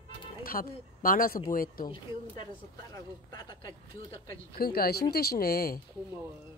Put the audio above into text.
다 많아서 뭐해 또. 이렇게 응달아서 따라고 따다까지 주다까지. 그러니까 힘드시네. 고마워.